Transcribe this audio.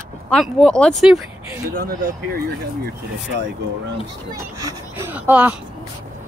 Well, let's see. Sit on it up here. You're heavier, so it'll probably go around still.